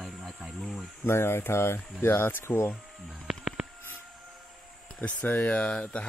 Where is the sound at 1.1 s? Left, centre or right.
Left.